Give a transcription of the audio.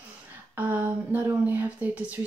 Not only have they disrespected